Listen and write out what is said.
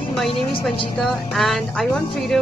My name is Panchita and I want freedom.